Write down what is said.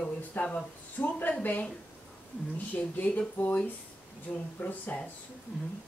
Eu estava super bem, cheguei depois de um processo.